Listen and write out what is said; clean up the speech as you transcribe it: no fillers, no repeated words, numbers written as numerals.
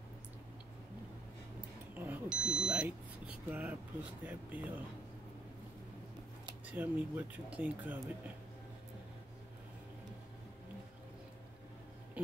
I hope you like, subscribe, push that bell. Tell me what you think of it.